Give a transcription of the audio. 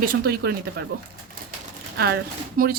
বেসন তৈরি করে নিতে পারবো। আর মরিচ।